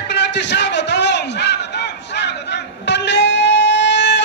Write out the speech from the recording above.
ব্যানার্জি স্বাগতম। বন্দে।